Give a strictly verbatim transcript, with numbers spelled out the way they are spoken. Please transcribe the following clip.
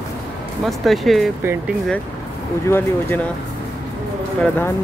मस्त असे पेंटिंग्ज आहेत. उज्ज्वल योजना, प्रधान.